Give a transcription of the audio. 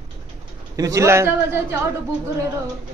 तिमी चिल्लायो। जबरजस्ती auto book गरेर।